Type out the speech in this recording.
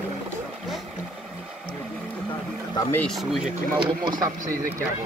Tá meio sujo aqui, mas eu vou mostrar pra vocês aqui agora.